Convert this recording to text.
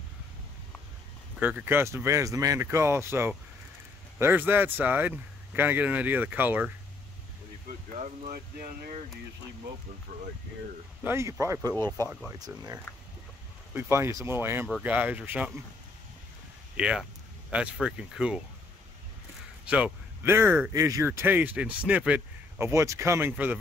Kirk at Custom Van is the man to call. So there's that side. Kind of get an idea of the color. When you put driving lights down there, do you just leave them open for like air? No, you could probably put little fog lights in there. We find you some little amber guys or something. Yeah, that's freaking cool. So there is your taste and snippet of what's coming for the